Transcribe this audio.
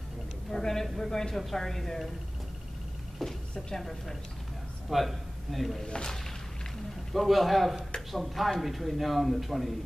We're going to a party there September 1st. Yeah, but anyway, that's, but we'll have some time between now and the 20.